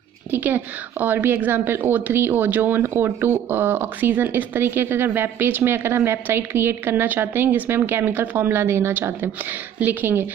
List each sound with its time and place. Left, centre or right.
0.3 s speech: right
9.8 s speech: right